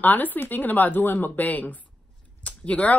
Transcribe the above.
Honestly thinking about doing mukbangs. Your girl